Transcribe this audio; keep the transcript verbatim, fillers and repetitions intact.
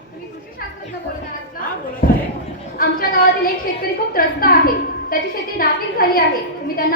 तुम्ही कृषी शास्त्रज्ञ बोलत आहात का? हा, बोलत आहे. आमच्या गावातील एक शेतकरी खूप त्रस्त आहे. त्याची शेती नापीक झाली आहे. तुम्ही त्यांना.